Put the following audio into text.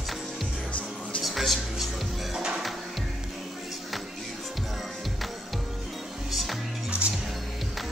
Especially when it's for the better. You know, it's real beautiful down here now. You know, you see the people down here.